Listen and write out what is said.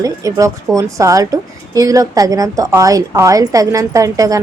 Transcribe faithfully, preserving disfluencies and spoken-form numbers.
ఇప్పుడు ఒక spoon salt, ఇందులో తగినంత ఆయిల్. ఆయిల్ తగినంత అంటే కనుక.